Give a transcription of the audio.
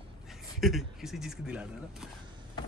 किसी चीज़ की दिला रहा है ना।